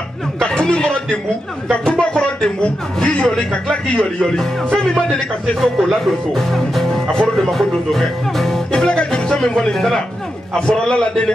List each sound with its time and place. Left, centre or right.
0.4 s a man's voice: left
5.6 s speech: centre
7.3 s music: centre
8.8 s a man's voice: left